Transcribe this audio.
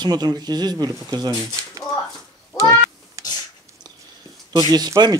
Смотрим, какие здесь были показания. Так. Тут есть память.